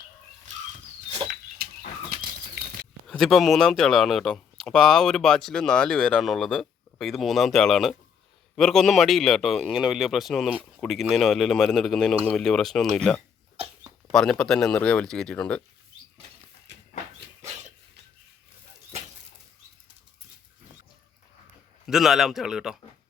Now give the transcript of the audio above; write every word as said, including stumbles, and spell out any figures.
ഇതിപ്പോൾ മൂന്നാമത്തെ ആളാണ് കേട്ടോ. അപ്പോൾ ആ ഒരു ബാച്ചിൽ നാല് പേരാണുള്ളത്. അപ്പോൾ ഇത് മൂന്നാമത്തെ ആളാണ്. ഇവർക്കൊന്നും മടിയില്ല കേട്ടോ. ഇങ്ങനെ വലിയ പ്രശ്നമൊന്നും കുടിക്കുന്നതിനോ അല്ലെങ്കിൽ മരുന്നെടുക്കുന്നതിനോ ഒന്നും വലിയ പ്രശ്നമൊന്നുമില്ല. പറഞ്ഞപ്പോൾ തന്നെ നെറുകെ വലിച്ചു കയറ്റിയിട്ടുണ്ട്. ഇത് നാലാമത്തെ ആൾ കേട്ടോ.